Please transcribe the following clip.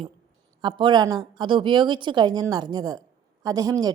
അപ്പോഴാണ് അത് ഉപയോഗിച്ചു കഴിഞ്ഞെന്നറിഞ്ഞത്. അദ്ദേഹം.